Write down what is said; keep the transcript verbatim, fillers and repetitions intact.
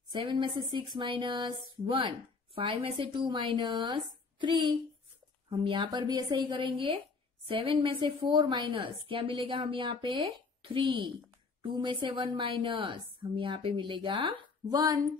Seven में से six minus one, five में से to minus three. हम यहाँ पर भी ऐसा ही करेंगे। सेवन में से फोर माइनस क्या मिलेगा हम यहाँ पे थ्री, टू में से वन माइनस हम यहाँ पे मिलेगा वन।